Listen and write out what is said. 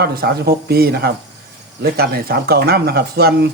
36 ปีนะครับ เลยกันใน39น้ำนะครับ ส่วน